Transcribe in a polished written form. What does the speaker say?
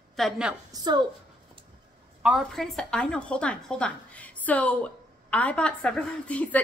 No. So our princess, I know, hold on, hold on. So I bought several of these.